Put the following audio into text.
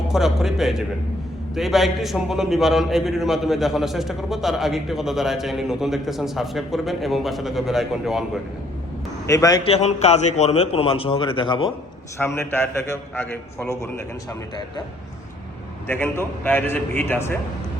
অক্ষরে অক্ষরে পেয়ে যাবেন। তো এই বাইকটি সম্পূর্ণ বিবরণ এই ভিডিওর মাধ্যমে দেখানোর চেষ্টা করবো। তার আগে একটি কথা, যারা চ্যানেলে নতুন দেখতেছেন সাবস্ক্রাইব করবেন এবং পাশে থাকা বেল আইকনটি অন করে দেবেন। এই বাইকটি এখন কাজে কর্মে প্রমাণ সহকারে দেখাবো। সামনে টায়ারটাকে আগে ফলো করুন। দেখেন সামনে টায়ারটা দেখেন তো, টায়ারে যে ভিট আছে।